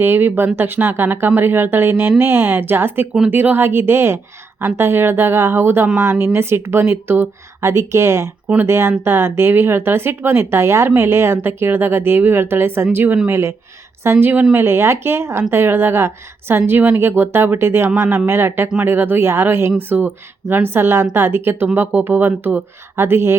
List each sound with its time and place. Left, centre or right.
0.0 s speech: right
13.2 s speech: right